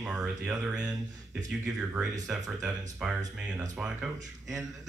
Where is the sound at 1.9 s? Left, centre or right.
Centre.